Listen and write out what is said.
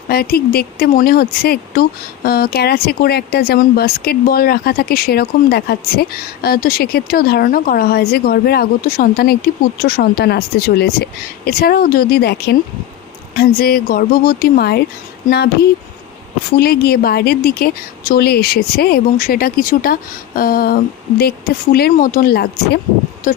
ঠিক দেখতে মনে হচ্ছে একটু ক্যারাচে করে একটা যেমন বাস্কেট বল রাখা থাকে সেরকম দেখাচ্ছে, তো সেক্ষেত্রেও ধারণা করা হয় যে গর্ভের আগত সন্তান একটি পুত্র সন্তান আসতে চলেছে। এছাড়াও যদি দেখেন যে গর্ভবতী মায়ের নাভি ফুলে গিয়ে বাইরের দিকে চলে এসেছে এবং সেটা কিছুটা দেখতে ফুলের মতন লাগছে, তো।